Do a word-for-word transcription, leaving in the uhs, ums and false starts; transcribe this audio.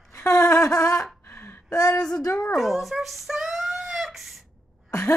That is adorable. Those are socks.